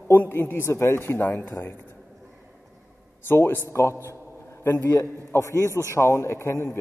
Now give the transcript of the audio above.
Und in diese Welt hineinträgt. So ist Gott. Wenn wir auf Jesus schauen, erkennen wir